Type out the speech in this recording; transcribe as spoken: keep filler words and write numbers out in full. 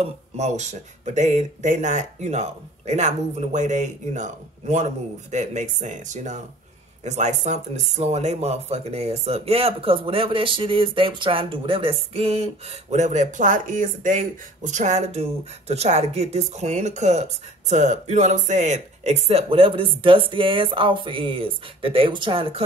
Motion, but they they not, you know, they not moving the way they, you know, want to move, if that makes sense, you know. It's like something is slowing their motherfucking ass up. Yeah, because whatever that shit is they was trying to do, whatever that scheme, whatever that plot is that they was trying to do to try to get this Queen of Cups to, you know what I'm saying, accept whatever this dusty ass offer is that they was trying to come.